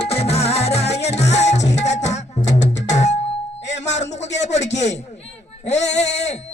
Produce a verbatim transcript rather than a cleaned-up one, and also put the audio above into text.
नारायणाची कथा. ए, मारू नको गे बोडके. ए, ए, ए.